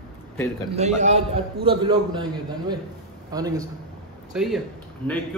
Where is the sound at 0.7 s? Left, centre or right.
Right.